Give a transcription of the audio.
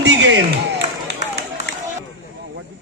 Digen.